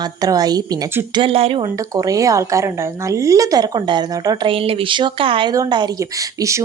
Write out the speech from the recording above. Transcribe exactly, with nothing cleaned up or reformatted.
മാത്രമായി. പിന്നെ ചുറ്റും എല്ലാവരും ഉണ്ട്, കുറേ ആൾക്കാരുണ്ടായിരുന്നു. നല്ല തിരക്കുണ്ടായിരുന്നു കേട്ടോ ട്രെയിനിൽ. വിഷുവൊക്കെ ആയതുകൊണ്ടായിരിക്കും. വിഷു.